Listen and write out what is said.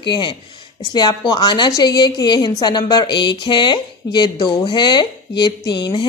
हैं, इसलिए आपको आना चाहिए कि ये हिंदसा नंबर 1 है, ये 2 है, ये 3 है।